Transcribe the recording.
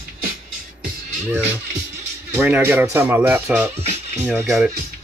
Yeah. Right now I got it on top of my laptop. You know, I got it.